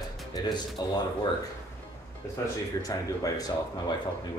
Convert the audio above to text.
It is a lot of work, especially if you're trying to do it by yourself. My wife helped me.